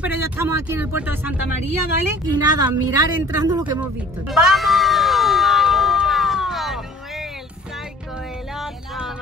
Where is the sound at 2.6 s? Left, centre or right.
Centre.